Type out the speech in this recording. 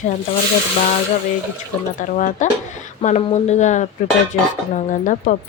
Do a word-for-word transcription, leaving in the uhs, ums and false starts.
అంతవరకు అది బాగా వేగించుకున్న తర్వాత మనం ముందుగా ప్రిపేర్ చేసుకున్నాం కదా పప్పు.